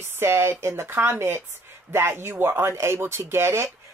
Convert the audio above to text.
Said in the comments that you were unable to get it.